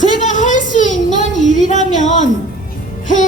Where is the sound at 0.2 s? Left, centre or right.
Left.